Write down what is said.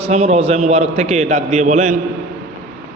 রওজা মুবারক থেকে ডাক দিয়ে বলেন।